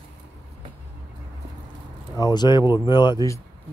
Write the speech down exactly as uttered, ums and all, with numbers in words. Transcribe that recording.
I was able to mill out these.